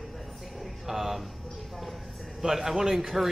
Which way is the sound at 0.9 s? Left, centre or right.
Centre.